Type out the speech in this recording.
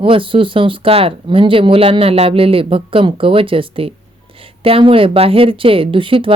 व सुसंस्कार म्हणजे मुलांना लाभलेले भक्कम कवच असते. त्यामुळे बाहेरचे दूषित.